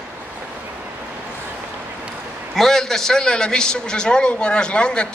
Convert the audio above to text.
Mõeldes sellele, missuguses olukorras langetas.